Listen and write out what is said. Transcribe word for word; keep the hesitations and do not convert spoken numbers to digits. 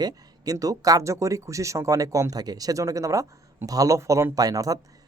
কিন্তু কার্যকরী কুশির সংখ্যা অনেক কম থাকে, সেজন্য কিন্তু আমরা ভালো ফলন পাই না। অর্থাৎ।